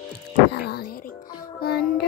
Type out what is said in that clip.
Täällä on Erik. Wonder.